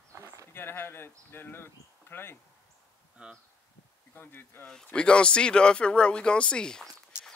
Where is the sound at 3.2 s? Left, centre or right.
Centre.